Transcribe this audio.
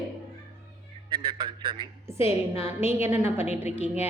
என் பேர் பழனிசாமி. சரிண்ணா, நீங்கள் என்னண்ணா பண்ணிகிட்ருக்கீங்க?